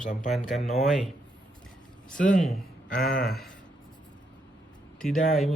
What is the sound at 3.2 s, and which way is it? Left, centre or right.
Speech, centre.